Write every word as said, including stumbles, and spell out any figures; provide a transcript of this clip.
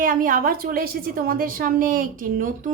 আমি আবার চলে এসেছি তোমাদের সামনে একটি নতুন।